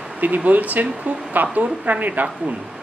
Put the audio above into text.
তিনি বলছেন খুব কাতর প্রাণে ডাকুন।